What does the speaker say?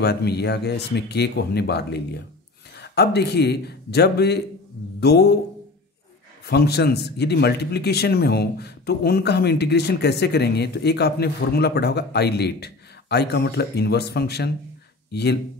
बाद में ये आ गया, इसमें के को हमने बाहर ले लिया। अब देखिए जब दो फंक्शंस यदि मल्टीप्लिकेशन में हो तो उनका हम इंटीग्रेशन कैसे करेंगे, तो एक आपने फॉर्मूला पढ़ा होगा आईलेट, आई का मतलब इनवर्स फंक्शन, ये।